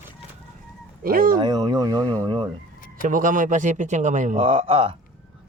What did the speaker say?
Ayun. Ayun, yun, yun, yun, yun. Subukan mo ipasipit yung kamay mo. Ah, ah.